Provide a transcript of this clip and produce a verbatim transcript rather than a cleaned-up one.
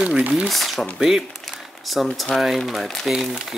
Release from Bape sometime I think.